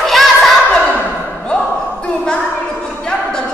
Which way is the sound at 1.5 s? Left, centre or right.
Centre.